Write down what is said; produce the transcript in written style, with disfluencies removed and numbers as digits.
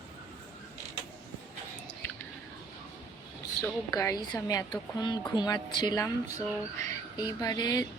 So guys, আমি এতক্ষণ ঘুমাচ্ছিলাম। So এইবারে।